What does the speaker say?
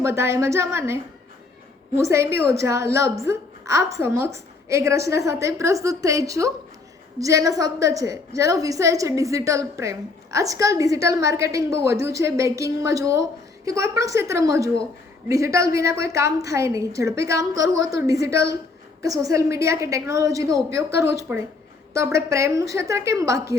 બધા મજામાં ને? હું સૈમી ઓઝા લબ્ઝ આપ સમક્ષ એક રચના સાથે પ્રસ્તુત થઈ છું, જેનો શબ્દ છે, જેનો વિષય છે ડિજિટલ પ્રેમ. આજકાલ ડિજિટલ માર્કેટિંગ બહુ વધ્યું છે. બેન્કિંગમાં જુઓ કે કોઈપણ ક્ષેત્રમાં જુઓ, ડિજિટલ વિના કોઈ કામ થાય નહીં. ઝડપી કામ કરવું હોય તો ડિજિટલ કે સોશિયલ મીડિયા કે ટેકનોલોજીનો ઉપયોગ કરવો જ પડે. તો આપણે પ્રેમનું ક્ષેત્ર કેમ બાકી?